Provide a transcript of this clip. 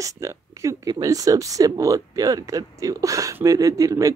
क्योंकि मैं सबसे बहुत प्यार करती हूँ। मेरे दिल में।